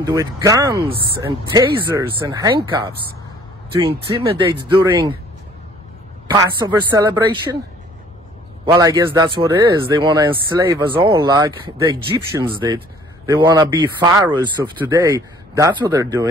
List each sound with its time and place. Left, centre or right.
0.0 s speech: centre
6.2 s speech: centre
8.6 s speech: centre